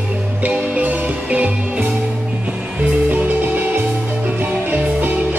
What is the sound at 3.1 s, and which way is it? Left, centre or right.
Music, right.